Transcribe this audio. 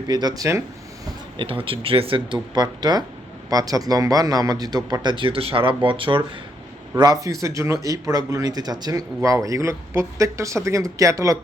পেয়ে যাচ্ছেন। এটা হচ্ছে ড্রেসের দোপাট্টা, 5 হাত লম্বা নামাজি দোপাট্টা। যেহেতু সারা বছর রাফ ইউজের জন্য এই প্রোডাক্টগুলো নিতে চাচ্ছেন, ওয়াও, এগুলো প্রত্যেকটার সাথে কিন্তু ক্যাটালগ।